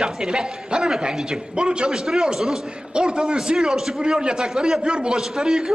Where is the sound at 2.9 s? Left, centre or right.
Right; by 4.8 s centre.